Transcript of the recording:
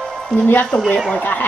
And then you have to wait like a